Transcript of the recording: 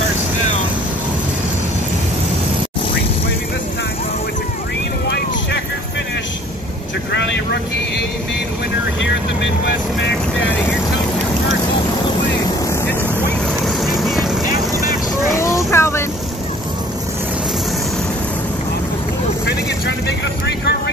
Carts down. Green's waving this time though. It's a green-white checkered finish to crown a rookie A main winner here at the Midwest Mackdaddy. Here comes two carts all the way. It's White and at the back stretch. Oh, Calvin. Finnegan trying to make it a three-car race.